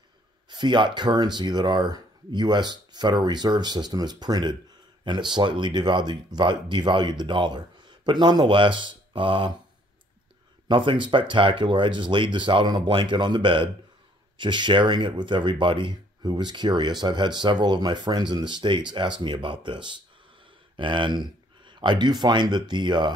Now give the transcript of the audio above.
fiat currency that our U.S. Federal Reserve System has printed, and it slightly devalued the dollar. But nonetheless, nothing spectacular. I just laid this out on a blanket on the bed, just sharing it with everybody who was curious. I've had several of my friends in the States ask me about this. And I do find that the